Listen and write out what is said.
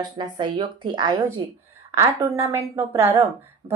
ટ્રસ્ટના સહયોગથી આયોજિત આ ટુર્નામેન્ટનો પ્રારંભ.